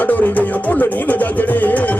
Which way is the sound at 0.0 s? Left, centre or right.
Left.